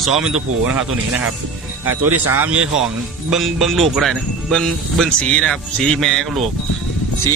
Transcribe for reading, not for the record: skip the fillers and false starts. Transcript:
สองเป็นตัวผู้นะครับ ตัวนี้นะครับ ตัวที่สามอยู่ในท้องเบิ้งลูกก็ได้นะเบิ้งสีนะครับ สีแม่กับลูก สี